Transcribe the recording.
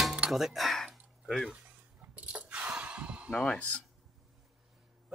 Got it. Boom. Nice.